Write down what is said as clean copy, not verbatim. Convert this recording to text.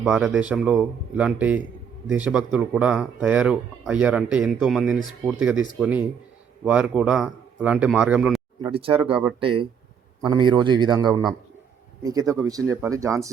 భారతదేశంలో ఇలాంటి దేశభక్తులు కూడా తయారు అయ్యారంటే ఎంతోమందిని స్ఫూర్తిగా తీసుకొని వారు కూడా అలాంటి మార్గంలో నడిచారు కాబట్టి మనం ఈరోజు ఈ విధంగా ఉన్నాం. మీకైతే ఒక విషయం చెప్పాలి. ఝాన్సీ.